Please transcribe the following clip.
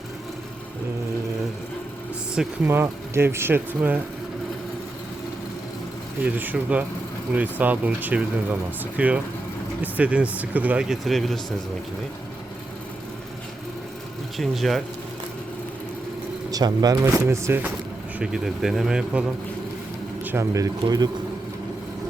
Sıkma, gevşetme yeri şurada. Burayı sağa doğru çevirdiğiniz zaman sıkıyor. İstediğiniz sıkılığa getirebilirsiniz makineyi. İkinci el çember makinesi. Şu şekilde deneme yapalım. Çemberi koyduk.